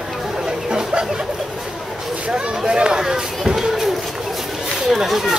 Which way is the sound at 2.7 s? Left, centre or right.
Right.